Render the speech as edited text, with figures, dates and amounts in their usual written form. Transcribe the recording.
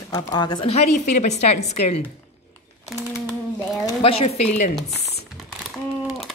Of August. And how do you feel about starting school? What's your feelings?